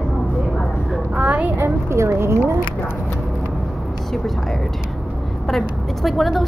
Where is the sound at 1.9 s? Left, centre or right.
Right.